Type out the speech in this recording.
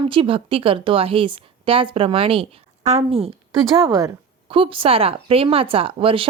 आमची भक्ती करतो आहेस, त्याचप्रमाणे आम्ही तुझ्यावर खूप सारा प्रेमाचा वर्षाव.